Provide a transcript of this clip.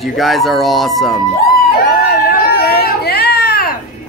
You guys are awesome. Yeah!